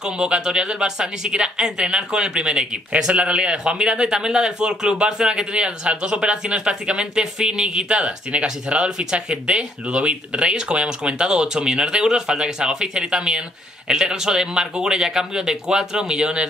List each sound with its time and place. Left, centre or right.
0.0 s speech: centre